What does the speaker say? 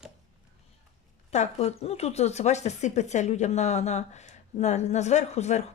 Так, от, ну тут, це, бачите, сипеться людям на зверху.